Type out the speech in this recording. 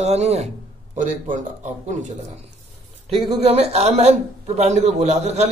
लगानी है और एक पॉइंट आपको नीचे लगानी है, ठीक है, क्योंकि हमें M N perpendicular बोला। अगर खाली।